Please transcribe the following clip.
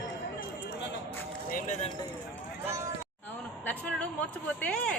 ఏం లేదండి. అవును, లక్ష్మణుడు మూర్చపోతే.